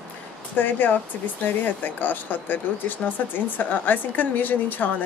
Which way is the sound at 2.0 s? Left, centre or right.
Left.